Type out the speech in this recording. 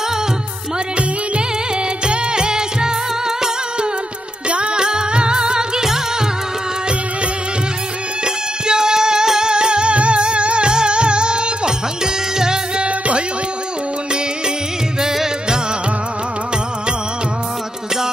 મરડીને જેસલ જાગ્યા રે. ભાંગી એને ભયું ની રે.